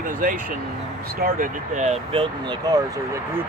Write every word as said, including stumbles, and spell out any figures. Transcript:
Organization started uh, building the cars. There's a group.